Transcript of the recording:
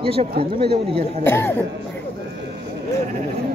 يا شكتين ما يداوني الحالة.